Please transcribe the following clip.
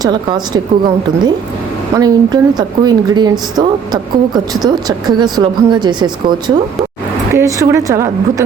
చాలా కాస్ట్ ఎక్కువగా ఉంటుంది. మనం ఇంట్లోనే తక్కువ ఇంగ్రీడియంట్స్తో తక్కువ ఖర్చుతో చక్కగా సులభంగా చేసేసుకోవచ్చు. టేస్ట్ కూడా చాలా అద్భుతంగా.